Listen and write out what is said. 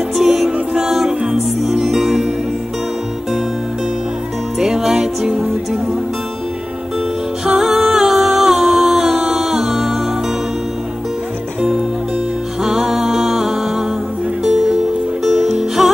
Ting kan snu. Det veit jo du. Ha, ha.